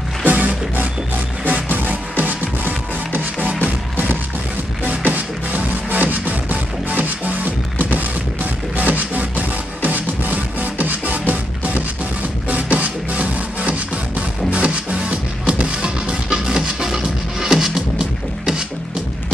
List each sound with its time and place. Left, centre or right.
0.2 s music: right; by 18.6 s centre